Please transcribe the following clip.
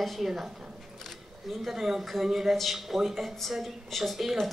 Illata. Minden olyan könnyű lett, s oly egyszerű, s az élet.